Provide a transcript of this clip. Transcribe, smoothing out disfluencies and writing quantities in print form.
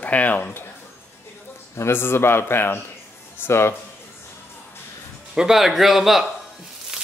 Pound. And this is about a pound. So we're about to grill them up.